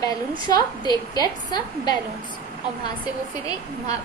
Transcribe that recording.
Balloon shop, they get some balloons. और वहाँ से वो फिर एक वहाँ।